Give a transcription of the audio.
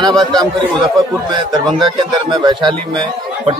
जहानाबाद काम करी, मुजफ्फरपुर में, दरभंगा के अंदर में, वैशाली में, पटना।